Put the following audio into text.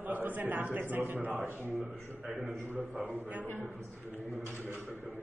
Was ein Nachteil sein könnte. Aus meiner alten eigenen Schulerfahrung, weil ich auch etwas zu den jüngeren Semestern kann.